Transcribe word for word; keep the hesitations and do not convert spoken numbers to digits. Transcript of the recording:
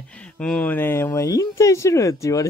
もうね、お前引退しろよって言われ